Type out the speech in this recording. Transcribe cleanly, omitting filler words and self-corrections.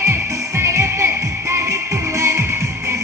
Pepaya.